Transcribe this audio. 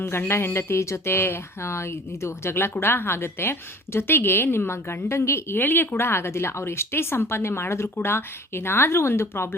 ಗಂಡ ಹೆಂಡತಿ ಜೊತೆ ಇದು ಜಗಳ ಕೂಡ ಆಗುತ್ತೆ. ಜೊತೆಗೆ ನಿಮ್ಮ ಗಂಡಂಗೆ ಏಳಿಗೆ ಕೂಡ ಆಗೋದಿಲ್ಲ. ಅವ್ರು ಎಷ್ಟೇ ಸಂಪಾದನೆ ಮಾಡಿದ್ರು ಕೂಡ ಏನಾದರೂ ಒಂದು ಪ್ರಾಬ್ಲಮ್.